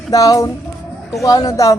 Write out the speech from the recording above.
Dahon. Kukuha ng dahon.